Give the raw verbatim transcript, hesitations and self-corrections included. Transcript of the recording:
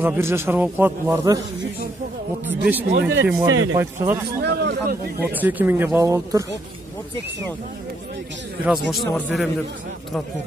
Бир жашар болуп калат буларды. Отуз беш миңден кеми бар деп айтып жатат. Отуз эки миңге баа болуптур. Бир аз кошсоңор берем деп турат бул.